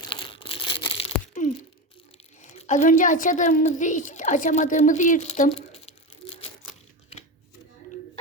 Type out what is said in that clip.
Az önce açamadığımızı yırttım.